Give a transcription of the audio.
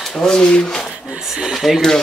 Stormy. Let's see. Hey, girl.